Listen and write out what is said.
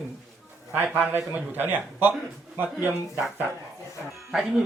นายพรานอะไรจะมาอยู่แถวเนี่ยเพราะมาเตรียมดักสัตว์ใช้ที่นี่。